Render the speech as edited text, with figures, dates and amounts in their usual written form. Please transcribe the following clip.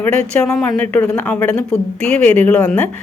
എവിടെ വെച്ചാണോ മണ്ണിട്ട് കൊടുക്കുന്നത് അവിടെ നിന്ന് പുതിയ വേരുകൾ വന്ന്.